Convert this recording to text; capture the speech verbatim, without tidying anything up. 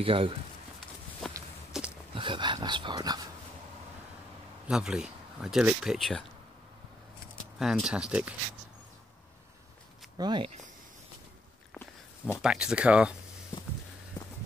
You go. Look at that, that's far enough. Lovely, idyllic picture. Fantastic. Right. I'm off back to the car.